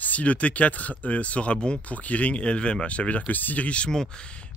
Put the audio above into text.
Si le T4 sera bon pour Kering et LVMH. Ça veut dire que si Richemont